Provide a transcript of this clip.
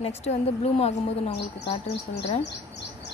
Next வந்து Bloom ஆகும்போது நான் உங்களுக்கு காட்டுறேன்னு சொல்கிறேன்.